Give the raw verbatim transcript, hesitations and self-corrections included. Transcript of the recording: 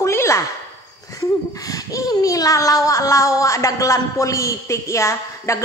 Kulilah. Inilah lawak-lawak dagelan politik ya. Dagelan.